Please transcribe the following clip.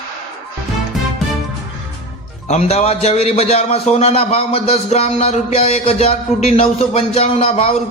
અમદાવાદ ઝવેરી બજારમાં સોનાના ભાવમાં 10 ગ્રામના રૂપિયા 1000 તૂટી 995ના ભાવ.